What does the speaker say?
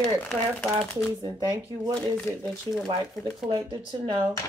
Spirit, clarify, please, and thank you. What is it that you would like for the collective to know?